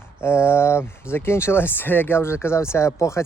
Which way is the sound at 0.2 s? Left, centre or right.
Centre.